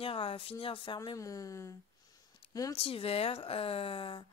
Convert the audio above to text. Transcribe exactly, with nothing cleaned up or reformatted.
À finir de fermer mon, mon petit verre. Euh,